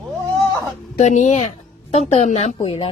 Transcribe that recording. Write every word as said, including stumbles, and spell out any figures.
ตัวนี้ต้องเติมน้ำปุ๋ยแล้ว